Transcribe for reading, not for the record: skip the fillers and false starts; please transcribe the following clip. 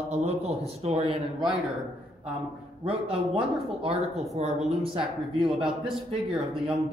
A local historian and writer, wrote a wonderful article for our Walloomsac Review about this figure of the young